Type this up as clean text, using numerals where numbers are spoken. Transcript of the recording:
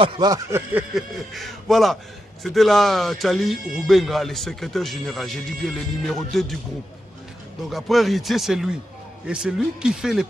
Voilà. C'était là Charlie Rubenga, le secrétaire général. J'ai dit bien le numéro 2 du groupe. Donc après Héritier, c'est lui. Et c'est lui qui fait les